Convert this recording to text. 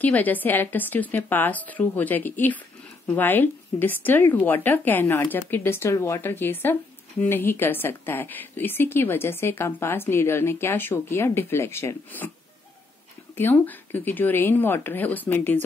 की वजह से इलेक्ट्रिसिटी उसमें पास थ्रू हो जाएगी। If while distilled water can not, जबकि डिस्टिल्ड वाटर ये सब नहीं कर सकता है। तो इसी की वजह से कंपास नीडल ने क्या शो किया, डिफ्लेक्शन। क्यों? क्योंकि जो रेन वाटर है उसमें।